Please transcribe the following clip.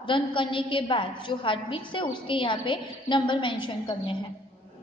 Run करने के बाद जो हार्ट बीट्स है उसके यहाँ पे नंबर मेंशन करने हैं।